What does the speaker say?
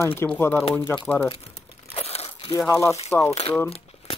Sanki bu kadar oyuncakları. Bir halası sağ olsun.